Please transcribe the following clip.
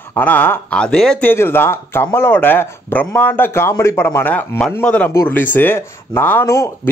ஆனால் அதே தேதியில் தான் கமலோட பிரம்மாண்ட காமெடி படமான மன்மதன் அம்பு ரிலீஸு. நானும்.